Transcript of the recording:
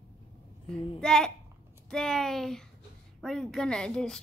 That they were gonna destroy.